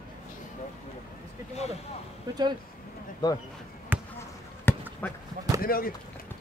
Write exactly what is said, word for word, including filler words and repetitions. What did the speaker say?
Дай. Сними, Оги.